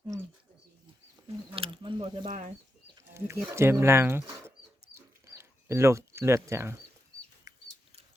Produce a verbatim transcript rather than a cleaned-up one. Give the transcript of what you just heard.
อืม อืมอ่ามันบ่สบาย เจ็บ เจ็บหลัง เป็นโรคเลือดจาง